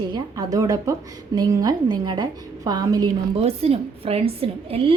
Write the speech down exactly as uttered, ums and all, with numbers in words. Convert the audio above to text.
ചെയ്യുക. അതോടൊപ്പം നിങ്ങൾ നിങ്ങളുടെ ഫാമിലി മെമ്പേഴ്സിനും ഫ്രണ്ട്സിനും എല്ലാ.